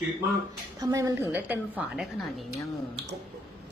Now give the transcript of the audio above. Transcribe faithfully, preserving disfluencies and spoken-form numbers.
จี๊ดมาก ทำไมมันถึงได้เต็มฝาได้ขนาดนี้เนี่ยงง